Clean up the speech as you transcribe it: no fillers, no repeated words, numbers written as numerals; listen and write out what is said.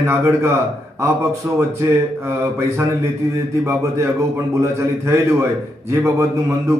નાગડકા આ પક્ષો વચ્ચે પૈસાની લેતી દેતી બાબતે અગાઉ પણ બોલાચાલી થયેલી હોય, જે બાબતનું મનદુખ.